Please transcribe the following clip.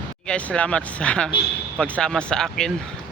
Guys, salamat sa pagsama sa akin.